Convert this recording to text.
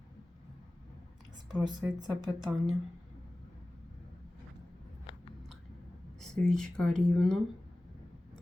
Спросить це питання. Свічка рівно.